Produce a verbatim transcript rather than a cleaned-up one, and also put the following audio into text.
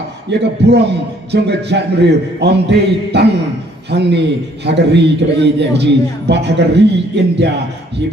Ya ka buram jong ka jat mriu om dei tang hang ni hagari ka ba e ji bat hagari India. Hi.